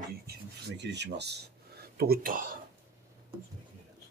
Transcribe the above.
爪切りします。どこ行った？